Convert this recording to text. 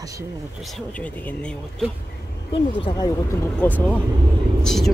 다시 이것도 세워줘야 되겠네. 이것도 끈으로다가 이것도 묶어서 지주.